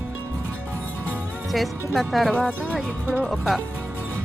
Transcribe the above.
చేసుకున్న తర్వాత ఇప్పుడు ఒక